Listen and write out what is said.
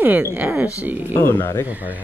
Ashy. Oh, no, they gonna probably.